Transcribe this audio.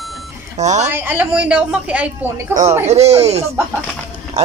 Ha? Ay, alam mo, hindi ako maki-iPhone. Ikaw Oh, may bilis. Ba?